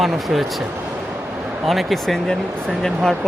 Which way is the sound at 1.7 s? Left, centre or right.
Centre.